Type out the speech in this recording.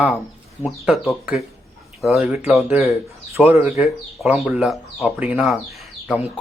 முட்டை தொக்கு. அதாவது வீட்டில் வந்து சோறு இருக்குது, குழம்பு இல்லை அப்படிங்கன்னா இந்த.